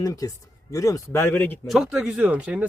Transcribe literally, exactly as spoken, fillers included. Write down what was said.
Kendim kestim. Görüyor musun? Berbere gitmedim. Çok da güzel olmuş. Eline.